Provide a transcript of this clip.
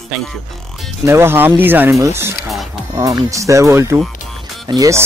Thank you. Never harm these animals. It's their world too. And yes.